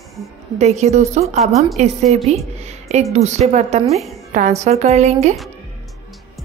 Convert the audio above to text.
देखिए दोस्तों, अब हम इसे भी एक दूसरे बर्तन में ट्रांसफ़र कर लेंगे।